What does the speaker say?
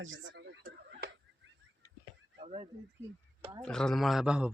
रणमाळा भाऊ.